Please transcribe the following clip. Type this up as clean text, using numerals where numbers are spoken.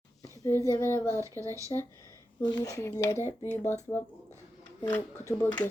Hepinize merhaba arkadaşlar. Bugün sizlere büyü basma kutumu.